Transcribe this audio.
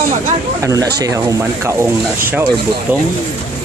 Ano na siya human, kaong na siya or butong.